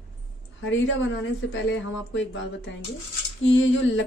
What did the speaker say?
हरीरा बनाने से पहले हम आपको एक बात बताएंगे कि ये जो